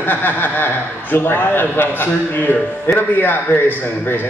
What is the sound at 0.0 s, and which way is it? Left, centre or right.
A man's voice, left.